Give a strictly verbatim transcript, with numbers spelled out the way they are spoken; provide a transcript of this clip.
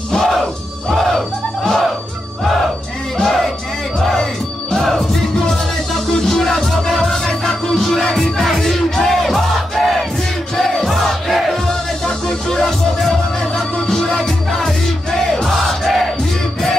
Oh, oh, oh, oh. Ei, ei, ei, ei. Se tu ama essa cultura, como eu amo essa cultura, grita hip hop, hip hop. Se tu ama essa cultura, como eu amo essa cultura, grita hip hop, hip.